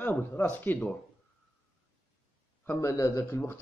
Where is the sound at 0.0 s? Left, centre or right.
Left.